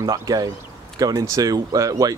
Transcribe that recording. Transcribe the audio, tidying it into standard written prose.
That game going into Wakefield.